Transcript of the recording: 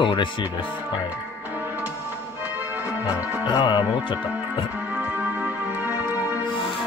嬉しいです。はい。はい。ああ、戻っちゃった。